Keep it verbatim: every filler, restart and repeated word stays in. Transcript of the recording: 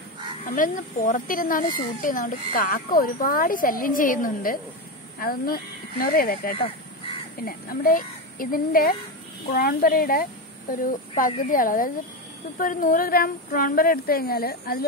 നമ്മളിന്ന് പുറത്തിരുന്നാണ് ഷൂട്ട് ചെയ്യുന്നത്, അതുകൊണ്ട് കാക്ക ഒരുപാട് ശല്യം ചെയ്യുന്നുണ്ട്, അതൊന്ന് ഇഗ്നോർ ചെയ്തേക്കാം കേട്ടോ. പിന്നെ നമ്മുടെ ഇതിന്റെ ക്രോൺബെറിയുടെ ഒരു പകുതി അളവ്, അതായത് ഇപ്പോൾ ഒരു നൂറ് ഗ്രാം ക്രോൺബെറി എടുത്തു കഴിഞ്ഞാൽ അതിൽ